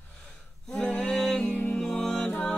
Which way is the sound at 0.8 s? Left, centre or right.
Left.